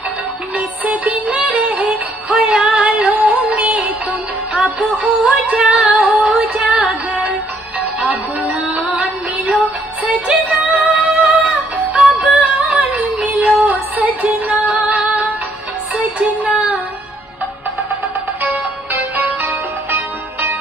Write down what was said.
निस दिन रहे ख्यालों में तुम, अब हो जाओ जागर। अब आन मिलो सजना, अब आन मिलो सजना, सजना।